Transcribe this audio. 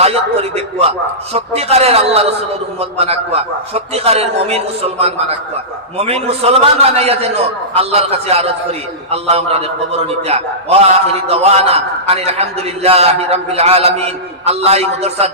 হেদায়েত করি দেখুয়া, সত্যিকারের আল্লাহ রসুলের উম্মত বানাকুয়া, সত্যিকারের মুমিন মুসলমান বানাকুয়া, মুমিন মুসলমান বানাইয়া যেন আল্লাহর কাছে আরজ করি, আল্লাহ আমরা কবর নিতা। ওয়া আখিরি দাওয়ানা আনিল হামদুলিল্লাহি রাব্বিল আলামিন। আল্লাহ এই মাদ্রাসা।